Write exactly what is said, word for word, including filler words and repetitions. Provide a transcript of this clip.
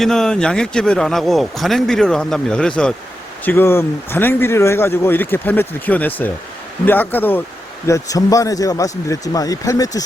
여기는 양액재배를 안 하고 관행비료로 한답니다. 그래서 지금 관행비료로 해가지고 이렇게 팔메트를 키워냈어요. 근데 아까도 이제 전반에 제가 말씀드렸지만 이 팔메트.